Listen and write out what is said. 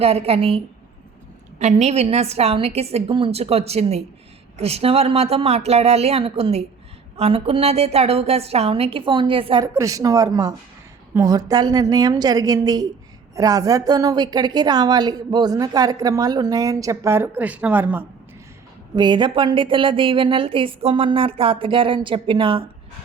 గారికని అన్నీ విన్న శ్రావణికి సిగ్గు ముంచుకొచ్చింది. కృష్ణవర్మతో మాట్లాడాలి అనుకుంది. అనుకున్నదే తడవుగా శ్రావణికి ఫోన్ చేశారు కృష్ణవర్మ. ముహూర్తాల నిర్ణయం జరిగింది. రాజాతో నువ్వు ఇక్కడికి రావాలి, భోజన కార్యక్రమాలు ఉన్నాయని చెప్పారు కృష్ణవర్మ. వేద పండితుల దీవెనలు తీసుకోమన్నారు తాతగారని చెప్పినా.